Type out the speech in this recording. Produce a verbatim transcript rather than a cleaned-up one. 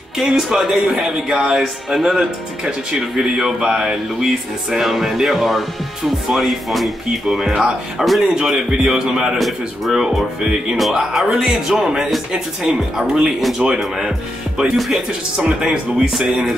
K V Squad, there you have it, guys. Another To Catch a Cheater video by Luis and Sam, man. They are two funny, funny people, man. I, I really enjoy their videos, no matter if it's real or fake. You know, I, I really enjoy them, man. It's entertainment. I really enjoy them, man. But if you pay attention to some of the things Luis said in his